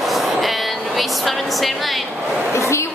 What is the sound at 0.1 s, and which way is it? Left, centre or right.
Vehicle, centre.